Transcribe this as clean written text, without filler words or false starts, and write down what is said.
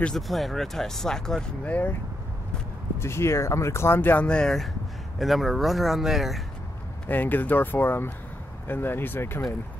Here's the plan. We're going to tie a slack line from there to here. I'm going to climb down there, and then I'm going to run around there and get the door for him, and then he's going to come in.